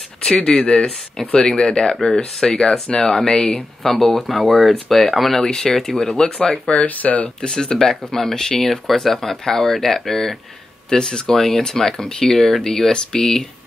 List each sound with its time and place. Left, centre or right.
0.6 s speech: centre
5.4 s speech: centre
6.1 s speech: left
6.7 s speech: left
7.4 s speech: centre